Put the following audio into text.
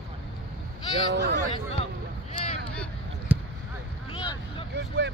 Yo. Good win.